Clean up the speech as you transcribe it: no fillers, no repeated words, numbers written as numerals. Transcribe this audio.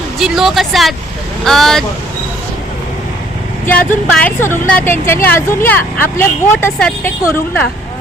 जी लोक आसात जे अजून भायर सरूंक ना, तेंच्यांनी अजूनय आपले वोट आसात ते करूंक ना.